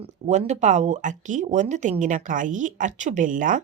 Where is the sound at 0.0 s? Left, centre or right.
Right.